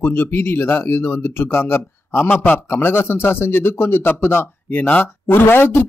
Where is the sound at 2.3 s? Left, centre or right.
Left.